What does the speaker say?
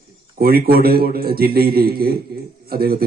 കോഴിക്കോട് ജില്ലയിലേക്ക് അദ്ദേഹത്തിന്.